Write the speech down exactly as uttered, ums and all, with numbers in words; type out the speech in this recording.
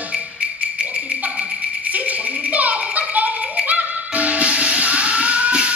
我斷不能使秦邦得保啊！